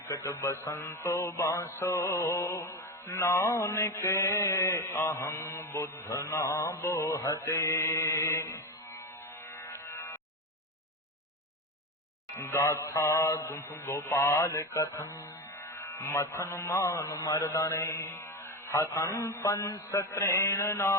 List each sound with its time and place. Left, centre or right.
0.1 s music: left
12.4 s music: left